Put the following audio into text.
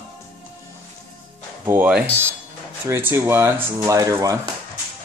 Boy. 321 is the lighter one.